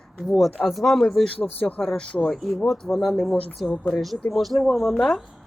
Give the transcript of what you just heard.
Вот, а з вами вийшло все хорошо. І от вона не може цього пережити. Можливо, вона.